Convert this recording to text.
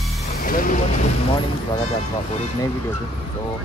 Hello everyone, good morning, स्वागत है आपका और एक नए वीडियो पे। तो।